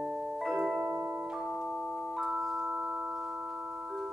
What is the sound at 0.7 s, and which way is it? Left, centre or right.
Music, right.